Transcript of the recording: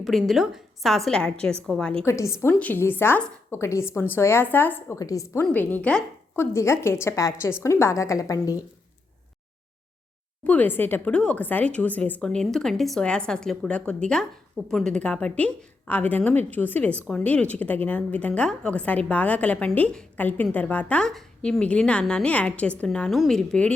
ఇప్పుడు ఇందులో సాసులు యాడ్ చేసుకోవాలి. 1 tea spoon chilli sauce, 1 tea spoon soya sauce, 1 tea spoon vinegar, కొద్దిగా కేచప్ యాడ్ చేసుకుని బాగా కలపండి. ఉప్పు వేసేటప్పుడు ఒకసారి చూసి వేసుకోండి, ఎందుకంటే సోయా సాస్లో కూడా కొద్దిగా ఉప్పు ఉంటుంది కాబట్టి ఆ విధంగా మీరు చూసి వేసుకోండి. రుచికి తగిన విధంగా ఒకసారి బాగా కలపండి. కలిపిన తర్వాత ఈ మిగిలిన అన్నాన్ని యాడ్ చేస్తున్నాను. మీరు వేడి